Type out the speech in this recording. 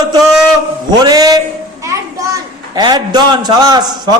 তো ভোরে। At dawn. At ডন, সাবাস।